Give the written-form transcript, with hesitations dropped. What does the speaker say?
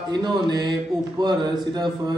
इन्होंने ऊपर सिर्फ।